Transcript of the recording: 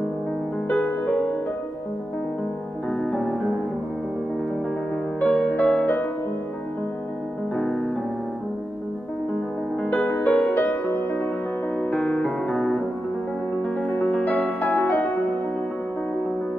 (no speech)